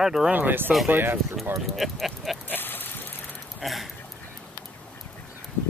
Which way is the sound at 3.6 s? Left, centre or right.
Centre.